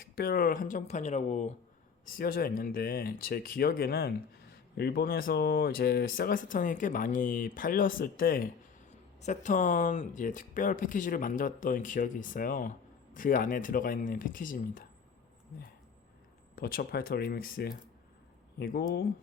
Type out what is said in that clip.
특별 한정판이라고 쓰여져 있는데 제 기억에는 일본에서 이제 세가 새턴이 꽤 많이 팔렸을 때 새턴 이제 특별 패키지를 만들었던 기억이 있어요. 그 안에 들어가 있는 패키지입니다. 네. 버추어 파이터 리믹스이고.